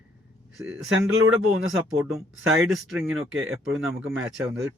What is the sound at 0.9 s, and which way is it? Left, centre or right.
Speech, right.